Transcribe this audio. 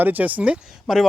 జారీ చేసింది. మరి.